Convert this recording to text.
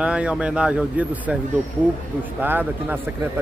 Em homenagem ao Dia do Servidor Público do Estado, aqui na Secretaria.